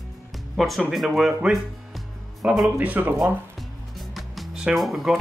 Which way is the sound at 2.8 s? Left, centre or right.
Right.